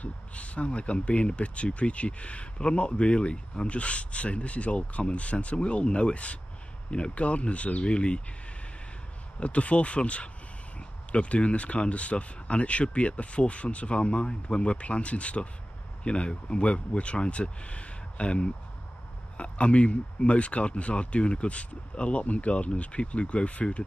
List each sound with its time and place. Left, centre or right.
0.0 s speech: left
9.4 s speech: left